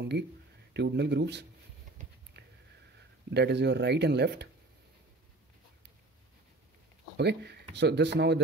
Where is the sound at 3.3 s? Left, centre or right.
Right.